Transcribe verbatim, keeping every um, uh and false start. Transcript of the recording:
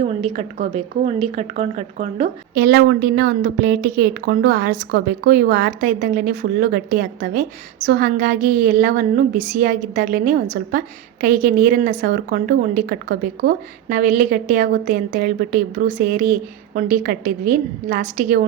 ಉಂಡೆ ಕಟ್ಕೋಬೇಕು. ಉಂಡೆ ಕಟ್ಕೊಂಡು ಕಟ್ಕೊಂಡು ಎಲ್ಲ ಉಂಡಿನ ಒಂದು ಪ್ಲೇಟಿಗೆ ಇಟ್ಕೊಂಡು ಆರಿಸ್ಕೋಬೇಕು. ಇವು ಆರ್ತಾ ಇದ್ದಂಗ್ಲೇ ಫುಲ್ಲು ಗಟ್ಟಿ ಆಗ್ತವೆ. ಸೊ ಹಾಗಾಗಿ ಎಲ್ಲವನ್ನು ಬಿಸಿಯಾಗಿದ್ದಾಗಲೇ ಒಂದು ಸ್ವಲ್ಪ ಕೈಗೆ ನೀರನ್ನು ಸವರ್ಕೊಂಡು ಉಂಡೆ ಕಟ್ಕೋಬೇಕು. ನಾವೆಲ್ಲಿ ಗಟ್ಟಿಯಾಗುತ್ತೆ ಅಂತ ಹೇಳ್ಬಿಟ್ಟು ಇಬ್ಬರೂ ಸೇರಿ ಉಂಡೆ ಕಟ್ಟಿದ್ವಿ. ಲಾಸ್ಟಿಗೆ.